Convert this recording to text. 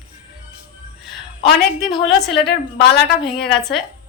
অনেক দিন হলো ছেলেটার বালাটা ভেঙে গেছে।